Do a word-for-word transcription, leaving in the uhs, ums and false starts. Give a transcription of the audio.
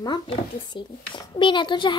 M-am plictisit. Bine, atunci.